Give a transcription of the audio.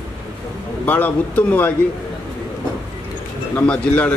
ಭಾಳ ಉತ್ತಮವಾಗಿ ನಮ್ಮ ಜಿಲ್ಲಾಡಳಿತ.